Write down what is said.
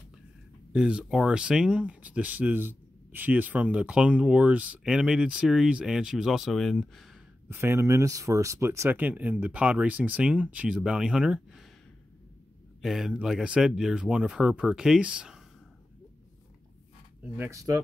Is Aurra Sing. She is from the Clone Wars animated series, and she was also in the Phantom Menace for a split second in the pod racing scene. She's a bounty hunter. And like I said, there's one of her per case. And next up